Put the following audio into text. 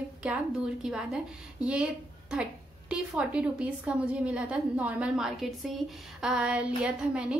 क्या दूर की बात है। ये 30-40 रुपीज़ का मुझे मिला था, नॉर्मल मार्केट से ही लिया था मैंने।